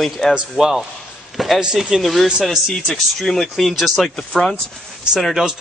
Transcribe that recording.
Link as well. As you take in the rear set of seats, extremely clean, just like the front. Center does.